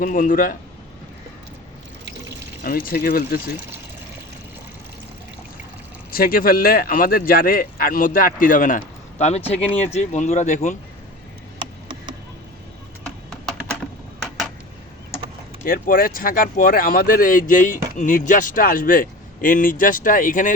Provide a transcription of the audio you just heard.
বন্ধুরা, আমি ছেঁকে ফেলতেছি। ছেঁকে ফেললে আমাদের জারে মধ্যে আটকে যাবে না। তো আমি ছেঁকে নিয়েছি বন্ধুরা, দেখুন। এরপরে ছাঁকার পর আমাদের এই যেই নির্যাসটা আসবে, এই নির্যাসটা এখানে।